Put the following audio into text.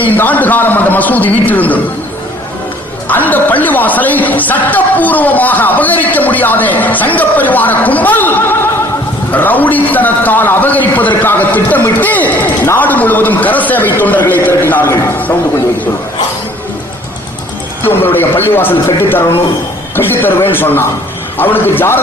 ஆண்டு காலம் அந்த மசூதி வீற்றிருந்தது. அந்த பள்ளிவாசலை சட்டப்பூர்வமாக அபகரிக்க முடியாத சங்க பரிவார கும்பல் ரவுடித்தனத்தால் அபகரிப்பதற்காக திட்டமிட்டு நாடு முழுவதும் கரசேவை தொண்டர்களை திரட்டினார்கள். சவுண்ட் கொஞ்சம் வைக்க சொல்லுங்க. உங்களுடைய பள்ளிவாசல் கட்டித்தரணும், கட்டித்தருவேன்னு சொன்னான். அவனுக்கு.